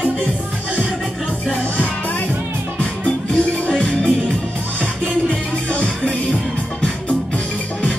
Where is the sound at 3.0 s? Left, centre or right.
Left.